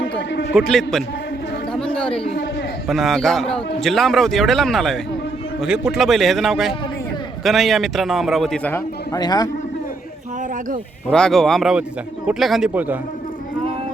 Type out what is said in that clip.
कुठलीत पण? धामणगाव रेल्वे. पण जिल्हा अमरावती. जिल्हा अमरावती. एवढ्या लांब आलाय. मग हे कुठला बैल आहे? ह्याचं नाव काय? कन्हैया. मित्रांनो, अमरावतीचा हा. आणि हा? हा राघव. राघव, अमरावतीचा. कुठल्या खांदी पळतो हा? हा.